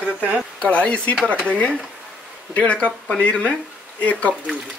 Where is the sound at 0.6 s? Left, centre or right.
Left.